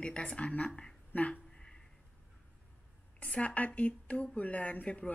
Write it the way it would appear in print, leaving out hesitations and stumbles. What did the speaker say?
Identitas anak. Nah, saat itu bulan Februari.